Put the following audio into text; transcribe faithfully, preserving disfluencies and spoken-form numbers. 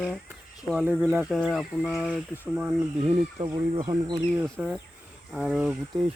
ছোৱালীবিলাকে আপোনাৰ কিছুমান বিহু নৃত্য পৰিৱেশন কৰি আছে আৰু গোটেই।